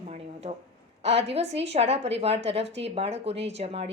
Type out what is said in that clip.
માણ્યો હતો. આ દિવસે શાળા પરિવાર તરફથી બાળકોને જમાડી.